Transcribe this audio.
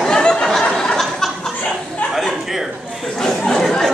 I didn't care.